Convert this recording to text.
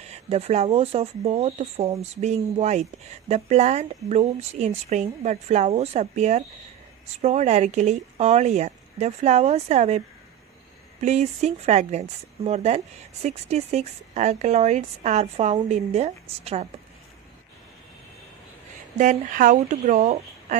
The flowers of both forms being white. The plant blooms in spring, but flowers appear sporadically all year. The flowers have a pleasing fragrance. More than 66 alkaloids are found in the shrub. Then how to grow